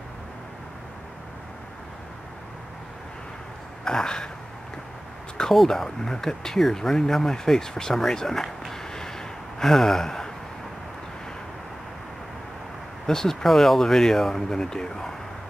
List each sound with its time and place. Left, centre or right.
3.8 s speech: centre
5.4 s speech: centre
9.6 s gasp: centre
13.0 s speech: centre